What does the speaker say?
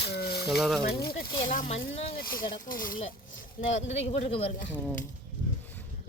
கலராக. மண் கட்டி எல்லாம் மண்ணாங்கட்டி கிடக்கும் அது உள்ள. இந்த இந்த போட்டிருக்க பாருங்க. ம்.